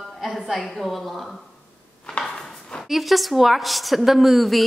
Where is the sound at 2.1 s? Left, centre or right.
Centre.